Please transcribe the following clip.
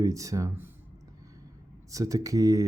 Дивіться. Це такий.